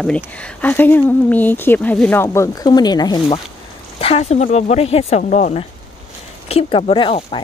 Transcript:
บัดนี้ก็ยังมีคลิปให้พี่น้องเบิ่ง คือมื้อนี้นะ เห็นบ่ ถ้าสมมุติว่าบ่ได้เฮ็ดสองดอกนะ คลิปก็บ่ได้ออกไป